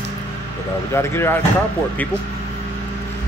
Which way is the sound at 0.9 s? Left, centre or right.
Centre.